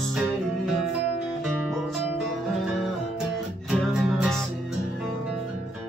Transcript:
Myself.